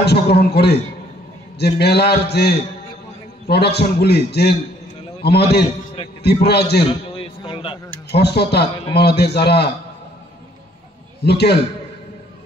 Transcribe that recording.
অংশগ্রহণ করে যে মেলার যে প্রোডাকশনগুলি, যে আমাদের ত্রিপুরা রাজ্যের হস্ততাঁত, আমাদের যারা লোকাল।